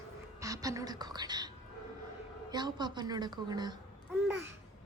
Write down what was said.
ಪಾಪ ನೋಡಕ್ ಹೋಗೋಣ. ಯಾವ ಪಾಪ ನೋಡಕ್ ಹೋಗೋಣ?